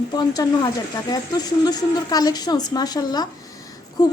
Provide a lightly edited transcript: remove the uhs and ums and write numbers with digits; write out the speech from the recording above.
55,000 টাকা। এত সুন্দর সুন্দর কালেকশনস, মাশাল্লাহ খুব।